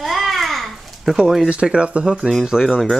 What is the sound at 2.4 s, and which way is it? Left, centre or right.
Speech, centre.